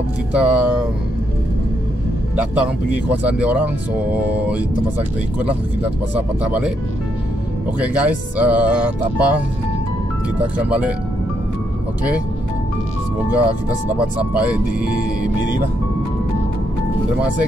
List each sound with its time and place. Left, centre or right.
0.4 s speech: centre
3.1 s speech: centre
6.1 s speech: centre
7.8 s speech: centre
10.4 s speech: centre
14.3 s speech: centre